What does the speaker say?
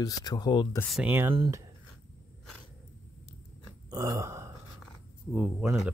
Used to hold the sand. Ooh, one of the